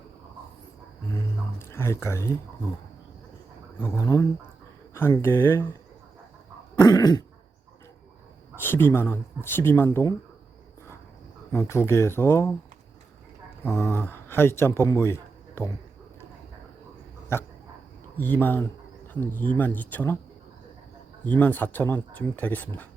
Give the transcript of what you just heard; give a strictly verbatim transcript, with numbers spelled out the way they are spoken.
음, 하이까이. 어. 요거는 한 개에 십이만 원, 십이만 동, 어, 두 개에서 어, 하이짬 법무의 동 약 이만, 한 이만 이천 원? 이만 사천 원쯤 되겠습니다.